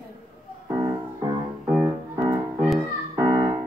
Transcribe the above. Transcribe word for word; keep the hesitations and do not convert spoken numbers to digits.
(no speech)